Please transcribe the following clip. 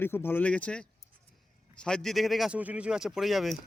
খুব ভালো লেগেছে। সাইড দিয়ে দেখে দেখে আসে, উঁচু নিচু আছে, পড়ে যাবে।